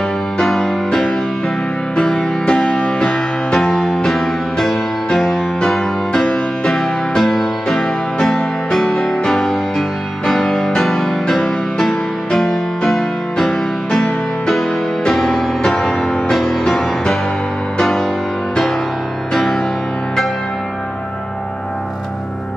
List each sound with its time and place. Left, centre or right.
0.4 s music: centre
19.3 s music: centre